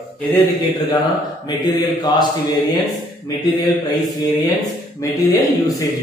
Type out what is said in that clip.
எது எது கேட்டிருக்காங்கன்னா material cost variance, material price variance, material usage.